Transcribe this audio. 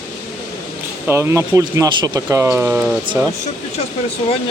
А на пульт наша така ця? Щоб під час пересування.